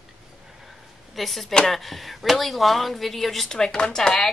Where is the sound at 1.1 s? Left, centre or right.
Centre.